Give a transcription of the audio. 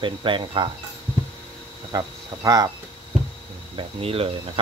เป็นแปลงถ่าย นะครับ สภาพ แบบนี้เลยนะครับ